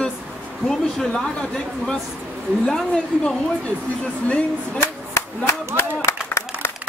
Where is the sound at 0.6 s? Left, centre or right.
Centre.